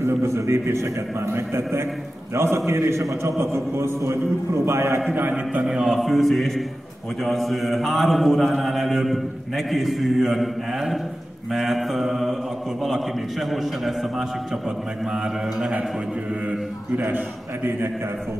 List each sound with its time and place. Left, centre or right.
0.0 s a man's voice: right
5.7 s mantra: centre